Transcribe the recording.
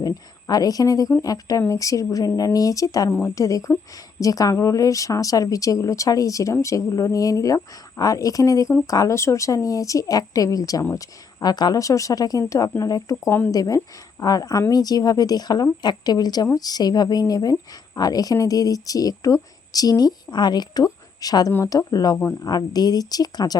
আর এখানে দেখুন একটা মিক্সির ব্লেন্ডার নিয়েছি, তার মধ্যে দেখুন যে কাঁকরোলের শাঁস আর বিচেগুলো ছাড়িয়েছিলাম সেগুলো নিয়ে নিলাম। আর এখানে দেখুন কালো সরষা নিয়েছি 1 টেবিল চামচ। আর কালো সরষাটা কিন্তু আপনারা একটু কম দেবেন, আর আমি যেভাবে দেখালাম 1 টেবিল চামচ সেইভাবেই নেবেন। আর এখানে দিয়ে দিচ্ছি একটু চিনি আর একটু স্বাদ মতো লবণ, আর দিয়ে দিচ্ছি কাঁচা।